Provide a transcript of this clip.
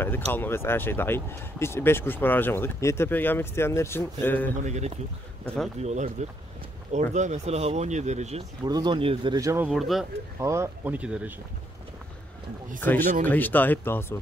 Kalma vesaire her şey dahil. Hiç 5 kuruş para harcamadık. Yeditepe'ye gelmek isteyenler için Demene gerek yok. Efendim? Duyuyorlardır. Orada mesela hava 17 derece. Burada da 17 derece ama burada hava 12 derece. Hissedilen 12. Kayış daha hep daha soğuk.